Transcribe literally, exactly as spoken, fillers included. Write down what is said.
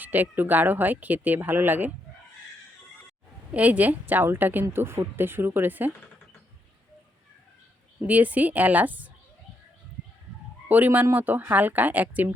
একটু গাঢ় হয়, খেতে ভালো লাগে। এই যে চাউলটা কিন্তু ফুটতে শুরু করেছে। দিয়েছি এলাচ পরিমাণ মতো, হালকা এক চিমটি।